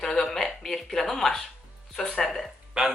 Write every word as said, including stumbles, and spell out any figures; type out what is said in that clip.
Dönme bir planım var. Söz sende. Ben.